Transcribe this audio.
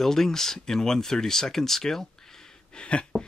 Buildings in 1/32 scale.